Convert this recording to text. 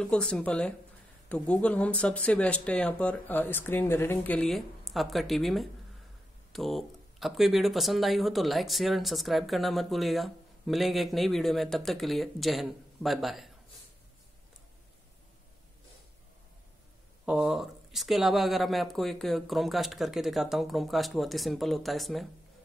बिल्कुल सिंपल है। तो गूगल होम सबसे बेस्ट है यहाँ पर स्क्रीन मिररिंग के लिए आपका टीवी में। तो आपको ये वीडियो पसंद आई हो तो like share and subscribe करना मत भूलिएगा। मिलेंगे एक नई वीडियो में, तब तक के लिए जय हिंद, बाय बाय। और इसके अलावा अगर मैं आपको एक क्रोमकास्ट करके दिखाता हूँ, क्रोमकास्ट बहुत ही सिंपल होता है इसमें।